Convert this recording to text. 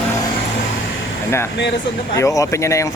Ano na. Meron na I-open niya na yung